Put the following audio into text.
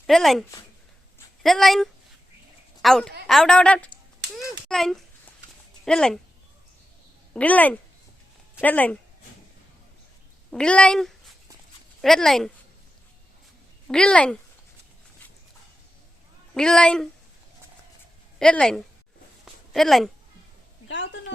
Red line. Red line. Out, out, out, out. Line. Red line. Green line. Red line. Green line. Red line. Green line. Green line. Red line. Red line.